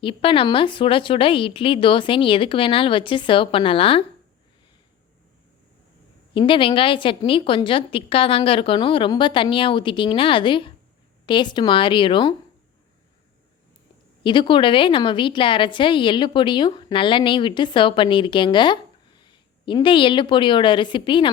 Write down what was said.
இப்போ நம்ம சுட சுட இட்லி தோசைன்னு எதுக்கு வேணாலும் வச்சு சர்வ் பண்ணலாம். இந்த வெங்காய சட்னி கொஞ்சம் திக்காக தாங்க இருக்கணும். ரொம்ப தண்ணியாக ஊற்றிட்டிங்கன்னா அது டேஸ்ட் மாறிடும். இது கூடவே நம்ம வீட்டில் அரைச்ச எள்ளு பொடியும் நல்லெண்ணெய் விட்டு சர்வ் பண்ணியிருக்கேங்க. இந்த எள்ளு பொடியோட ரெசிபி.